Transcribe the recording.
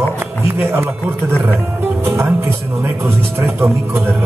Vive alla corte del re, anche se non è così stretto amico del re.